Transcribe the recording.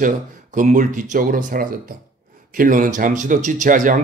건물 뒤쪽으로 사라졌다. 킬로는 잠시도 지체하지 않고.